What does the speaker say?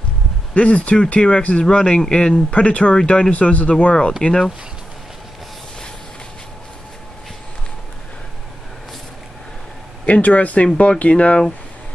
This is two T-Rexes running in Predatory Dinosaurs of the World, you know? Interesting book, you know.